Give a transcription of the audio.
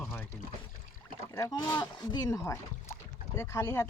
হয় কিন্তু। এরকমও দিন হয় যে খালি হাতে।